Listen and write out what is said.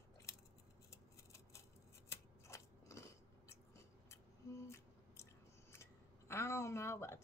I don't know about